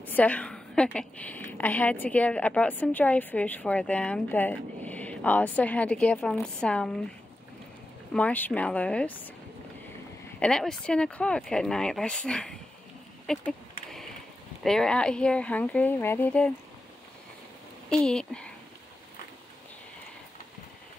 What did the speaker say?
So I brought some dry food for them, but I also had to give them some marshmallows. And that was 10 o'clock at night last night. They were out here hungry, ready to eat.